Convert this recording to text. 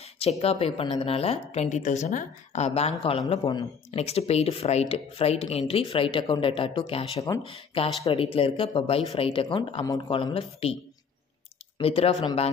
செக்காக பே பண்ணதுனால 20,000 பேங்க் காலமில் போடணும். Next paid freight. ஃப்ரைட்டுக்கு entry freight account debtor to cash account. Cash கிரெடிட்டில் இருக்குது. அப்போ by freight account, amount காலமில் 50. Withdraw from bank.